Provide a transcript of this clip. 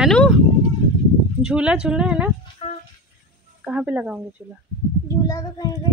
अनु झूला झूलना है ना? हाँ। कहाँ पे लगाऊंगी झूला? झूला तो कहीं।